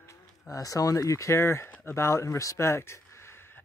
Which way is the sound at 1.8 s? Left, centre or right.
Left.